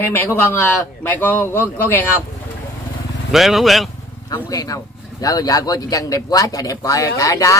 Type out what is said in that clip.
Mẹ của con, mẹ có ghen không? Ghen không ghen. Không có ghen đâu. Vợ của chị Trân đẹp quá trời đẹp coi cả đó.